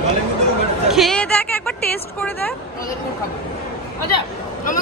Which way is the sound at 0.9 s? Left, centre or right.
Centre.